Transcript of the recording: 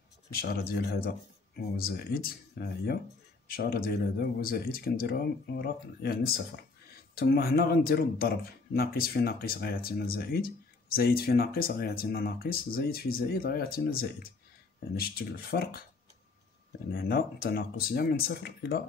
الإشارة ديال هذا هو زائد، ها هي الإشارة ديال هذا هو زائد، كنديروها وراء يعني صفر. ثم هنا غنديرو الضرب، ناقص في ناقص غيعطينا زائد، زائد في ناقص غيعطينا ناقص، زائد في زائد غيعطينا زائد. يعني شفتوا الفرق؟ يعني هنا تناقصية من صفر إلى.